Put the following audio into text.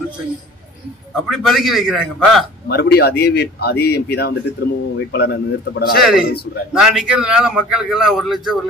அப்படி பதுக்கி வைக்கிறாங்கப்பா. மறுபடியும் அதே எம்பி தான் வந்துட்டு திரும்பவும் வேட்பாளர் நிறுத்தப்படலாம் சரி சொல்றாங்க. நான் நிக்கிறதுனால மக்களுக்கு எல்லாம் 1 லட்சம் 1.